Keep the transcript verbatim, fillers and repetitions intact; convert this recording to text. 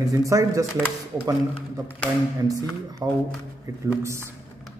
Is inside. Just let's open the pen and see how it looks.